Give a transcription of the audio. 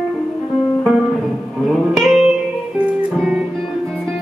(no speech)